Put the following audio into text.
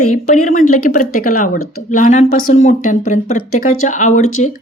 पनीर म्हटलं की प्रत्येकाला आवडतं, लहानांपासून मोठ्यांपर्यंत प्रत्येकाच्या आवडचे.